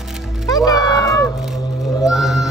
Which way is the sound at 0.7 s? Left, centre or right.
Centre.